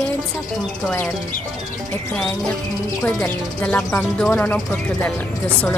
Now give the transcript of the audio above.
Appunto è pregna comunque dell'abbandono, non proprio del solo.